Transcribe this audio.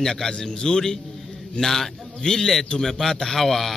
Kazi mzuri na vile tumepata hawa.